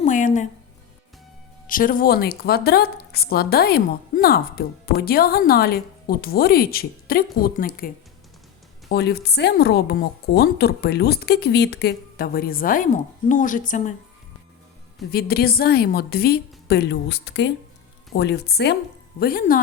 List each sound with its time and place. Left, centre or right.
0.0 s speech: left
1.6 s speech: left
8.9 s speech: left
15.1 s speech: left